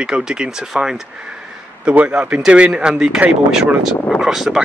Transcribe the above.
Go digging to find the work that I've been doing, and the cable which runs across the back.